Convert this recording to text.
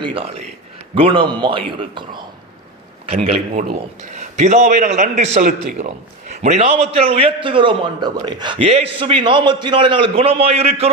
குணமாயிருக்கிறோம். கண்களை மூடுவோம். பிதாவை நாங்கள் நன்றி செலுத்துகிறோம். உம்முடைய நாமத்தை நாங்கள் உயர்த்துகிறோம் ஆண்டவரே. இயேசுவின் நாமத்தினாலே நாங்கள் குணமாயிருக்கிறோம்.